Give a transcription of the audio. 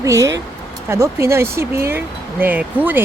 11. 자, 높이는 11, 네, 9.